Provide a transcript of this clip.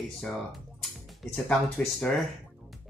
So it's a tongue twister.